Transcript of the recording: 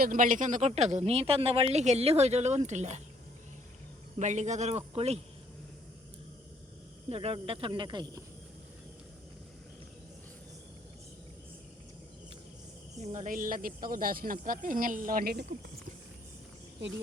ಬಳ್ಳಿ ತಂದು ಕೊಟ್ಟದು. ನೀ ತಂದ ಬಳ್ಳಿ ಎಲ್ಲಿ ಹೋಯ್ದಳು ಅಂತಿಲ್ಲ. ಬಳ್ಳಿಗಾದರೂ ಒಕ್ಕುಳಿ. ದೊಡ್ಡ ದೊಡ್ಡ ತೊಂಡೆಕಾಯಿ. ನಿಂಗಳು ಇಲ್ಲ ದಿಪ್ಪ ಉದಾಸೀನಪ್ಪ ಹಿಂಗೆಲ್ಲ ಹೊಂಡಿಟ್ಟು. ಇಡೀ.